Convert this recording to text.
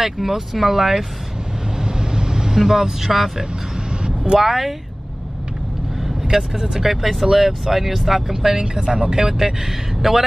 Like most of my life involves traffic. Why? I guess because it's a great place to live, so I need to stop complaining because I'm okay with it. Now what